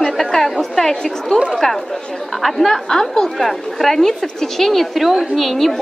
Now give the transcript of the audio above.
Такая густая текстурка. Одна ампулка хранится в течение 3 дней, не